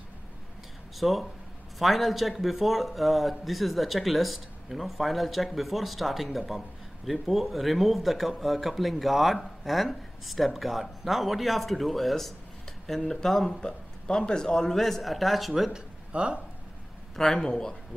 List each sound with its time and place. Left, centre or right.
0.9 s a man's voice: centre
16.1 s speech: right
17.1 s a man's voice: centre